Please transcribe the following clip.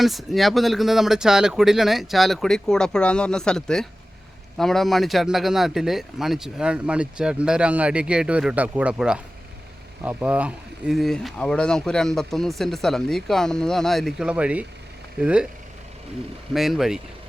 ഞാൻ ഇപ്പോൾ നിൽക്കുന്നത് നമ്മുടെ ചാലക്കുടിയിലാണ്. ചാലക്കുടി കൂടപ്പുഴ എന്ന് പറഞ്ഞ സ്ഥലത്ത് നമ്മുടെ മണിച്ചേട്ടന്റെ ഒക്കെ നാട്ടിൽ മണിച്ചേട്ടന്റെ ഒരു അങ്ങാടിയൊക്കെ ആയിട്ട് വരും കേട്ടോ കൂടപ്പുഴ. അപ്പോൾ ഇത് അവിടെ നമുക്കൊരു 81 സെൻറ്റ് സ്ഥലം. ഈ കാണുന്നതാണ് അതിലേക്കുള്ള വഴി. ഇത് മെയിൻ വഴി.